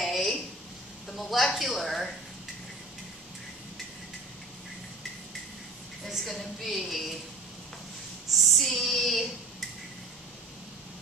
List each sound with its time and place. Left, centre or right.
0.0 s a sound: centre
1.1 s speech: centre
6.0 s a woman's voice: centre
8.4 s child singing: centre